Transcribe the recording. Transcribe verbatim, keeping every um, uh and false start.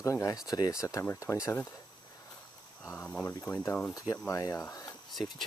Going guys? Today is September twenty-seventh. Um, I'm gonna be going down to get my uh, safety check.